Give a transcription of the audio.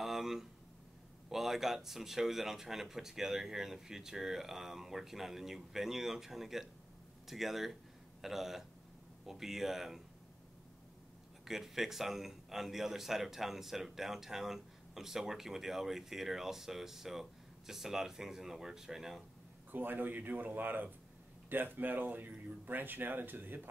Well, I got some shows that I'm trying to put together here in the future. Working on a new venue I'm trying to get together that will be a good fix on the other side of town instead of downtown. I'm still working with the El Rey Theater also, so just a lot of things in the works right now. Cool. I know you're doing a lot of death metal, and you're branching out into the hip-hop.